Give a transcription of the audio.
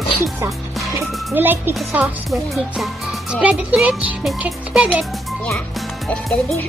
Pizza. We like pizza sauce with pizza. Spread it, Rich. Make sure to spread it. Yeah, it's gonna be.